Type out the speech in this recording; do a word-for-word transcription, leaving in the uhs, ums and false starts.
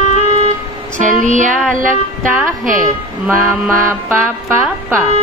छलिया लगता है मामा पापा पा।